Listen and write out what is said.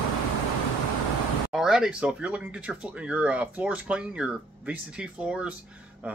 Alrighty, so if you're looking to get your floors clean, your VCT floors,